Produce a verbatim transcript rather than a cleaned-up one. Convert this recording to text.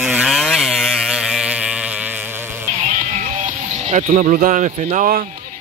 Ето, наблюдаваме финала.